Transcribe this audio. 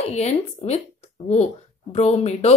Ends with O, bromido.